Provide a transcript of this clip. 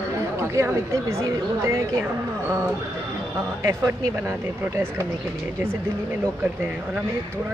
क्योंकि हम इतने बिजी होते हैं कि हम एफर्ट नहीं बनाते प्रोटेस्ट करने के लिए, जैसे दिल्ली में लोग करते हैं, और हमें थोड़ा।